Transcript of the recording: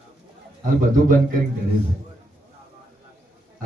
હાલ બધું બંધ કરીને ઘરે છે.